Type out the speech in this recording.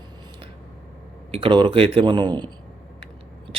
ఇక్కడ వరకు అయితే మనం.